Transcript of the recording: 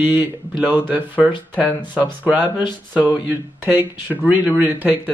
Be below the first 10 subscribers, so you should really, really take the